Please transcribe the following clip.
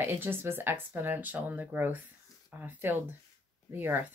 It just was exponential, and the growth filled the earth.